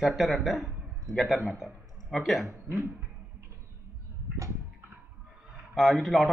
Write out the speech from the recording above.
Setter and a getter method. Okay. It will.